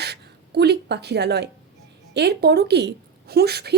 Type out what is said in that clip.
কুলিক পাখিরালয়। এরপরও কি হুঁশ?